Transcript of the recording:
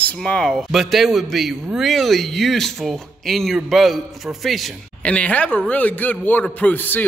Small, but they would be really useful in your boat for fishing. And they have a really good waterproof seal.